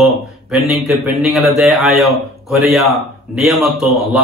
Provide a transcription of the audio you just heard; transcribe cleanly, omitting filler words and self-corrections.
പെണ്ണിക്ക് പെണ്ണിങ്ങളതേ ആയോ കൊറിയ നിയമത്തോ.